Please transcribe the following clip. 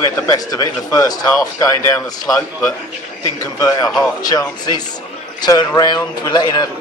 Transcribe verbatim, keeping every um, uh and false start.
We had the best of it in the first half, going down the slope, but didn't convert our half chances. Turned round, we let in a